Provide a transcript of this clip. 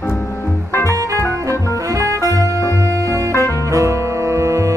(no speech)